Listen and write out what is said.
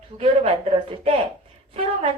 두 개로 만들었을 때 새로